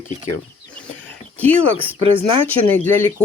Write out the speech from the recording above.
Тілокс призначений для лікування.